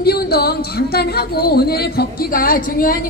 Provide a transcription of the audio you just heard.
준비 운동 잠깐 하고 오늘 걷기가 중요하니까.